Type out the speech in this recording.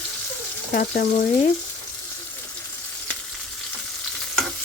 কাঁচামরিচ।